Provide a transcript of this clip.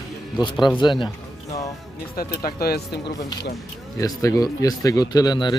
Do sprawdzenia. No, niestety tak to jest z tym grubym szkłem. Jest tego tyle na rynku.